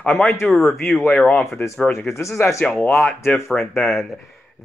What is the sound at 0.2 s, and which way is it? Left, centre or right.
Speech, left.